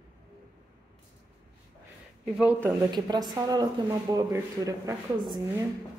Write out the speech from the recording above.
E voltando aqui para a sala, ela tem uma boa abertura para a cozinha.